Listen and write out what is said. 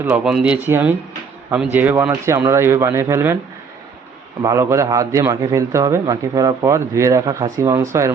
লবণ দিয়েছি আমি। আমি যেভাবে বানাচ্ছি আপনারা এইভাবে বানিয়ে ফেলবেন। ভালো করে হাত দিয়ে মাখিয়ে ফেলতে হবে। মাখিয়ে ফেলার পর ধুয়ে রাখা খাসি মাংস এর।